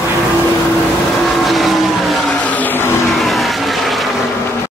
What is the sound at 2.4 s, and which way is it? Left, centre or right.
Vehicle, left.